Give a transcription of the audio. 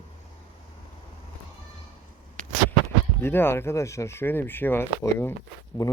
Bir de arkadaşlar şöyle bir şey var. Oyun bunu